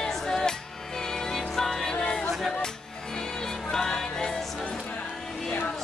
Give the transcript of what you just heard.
Feeling fine as.